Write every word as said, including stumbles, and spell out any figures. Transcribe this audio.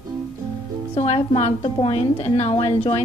So I have marked the point and now I'll join.